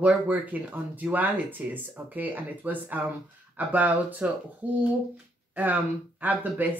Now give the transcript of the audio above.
We're working on dualities, okay? And it was about who have the best.